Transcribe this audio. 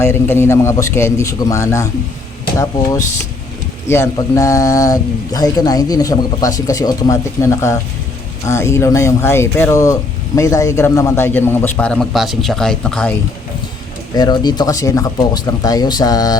Wiring kanina mga boss, kaya hindi siya gumana. Tapos yan, pag nag-high ka na, hindi na siya magpapasing kasi automatic na naka ilaw na yung high. Pero may diagram naman tayo dyan mga boss para magpassing siya kahit naka-high. Pero dito kasi nakapokus lang tayo sa